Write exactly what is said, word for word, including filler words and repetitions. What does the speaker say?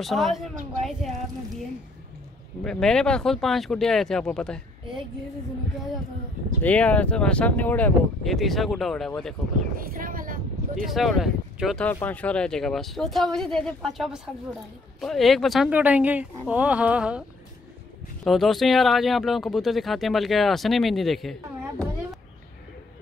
सुनो, आपने मंगवाए थे, आपने दिए। मेरे पास खुद पांच गुड्डे आए थे, आपको पता है। एक दिए थे, क्या जाता था। ये तो सामने उड़ा है वो, ये तीसरा गुड्डा उड़ा है, वो देखो ऊपर। तीसरा वाला, तीसरा उड़ा है, चौथा और पांचवा रह जाएगा बस। चौथा मुझे दे दे, पांचवा पसंद पे उड़ा। एक पसंद पे उड़ाएंगे। ओ हाँ हाँ। तो दोस्तों यार आज आप लोगों को कबूतर दिखाते हैं, बल्कि हंसने में नहीं देखे।